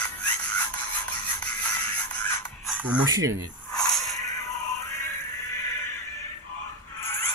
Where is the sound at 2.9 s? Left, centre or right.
Centre.